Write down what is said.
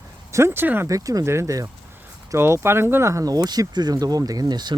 전체는 한 100주는 되는데요. 쭉 빠른 거는 한 50주 정도 보면 되겠네요.